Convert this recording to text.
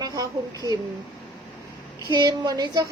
นะคะ คุณคิม คิมวันนี้จะ